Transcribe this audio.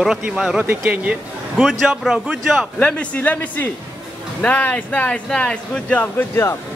Roti man, Roti King hier. Good job, bro, good job. Let me see, let me see. Nice, nice, nice. Good job, good job.